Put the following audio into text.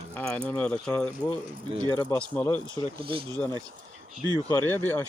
Aynen öyle. Bu bir yere basmalı sürekli bir düzenek. Bir yukarıya bir aşağı.